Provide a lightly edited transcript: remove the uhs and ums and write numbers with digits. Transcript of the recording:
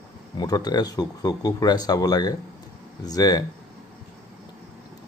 মুঠতে চকু ফুৰাই চাব লাগে যে।